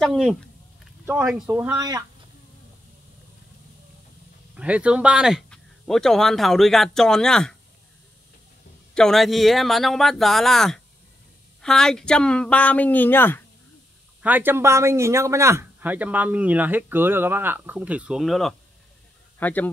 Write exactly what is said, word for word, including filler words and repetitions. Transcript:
Trăm nghìn cho hình số hai ạ. Hết số ba này, mỗi chậu hoàn thảo đùi gà tròn nhá. Chậu này thì em bán cho các bác giá là hai trăm ba mươi nghìn nhá. hai trăm ba mươi nghìn nhá các bác nhá. hai trăm ba mươi nghìn là hết cớ rồi các bác ạ, không thể xuống nữa rồi. hai trăm.